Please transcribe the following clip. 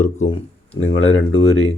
നിങ്ങളെ രണ്ടുപേരെയും.